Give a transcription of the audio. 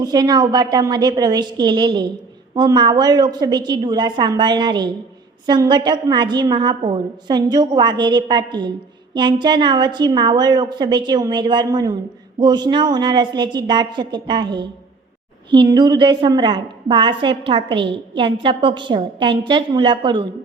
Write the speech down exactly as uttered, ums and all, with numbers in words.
शिवसेना उबाठामध्ये प्रवेश केलेले व मावळ लोकसभेची धुरा सांभाळणारे संघटक माजी महापौर संजोग वाघेरे पाटील यांच्या नावाची मावळ लोकसभेचे उमेदवार म्हणून घोषणा होणार असल्याची दाट शक्यता आहे. हिंदुहृदयसम्राट बाळासाहेब ठाकरे यांचा पक्ष त्यांच्याच मुलाकडून.